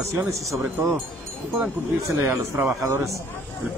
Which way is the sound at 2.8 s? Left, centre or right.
Right.